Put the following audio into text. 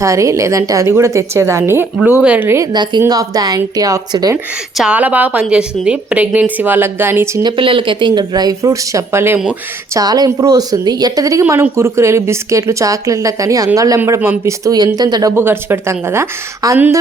లేదంటే అది కూడా తెచ్చేదాన్ని. Blueberry the king of the antioxidant, చాలా బాగా పనిచేస్తుంది. ప్రెగ్నెన్సీ వాళ్ళకి కానీ చిన్నపిల్లలకైతే ఇంకా డ్రై ఫ్రూట్స్ చెప్పలేము, చాలా ఇంప్రూవ్ వస్తుంది. ఎట్ట తిరిగి మనం కురుకురేలు, బిస్కెట్లు, చాక్లెట్ల కానీ అంగళ్ళెంబడి పంపిస్తూ ఎంతెంత డబ్బు ఖర్చు పెడతాం కదా, అందులో.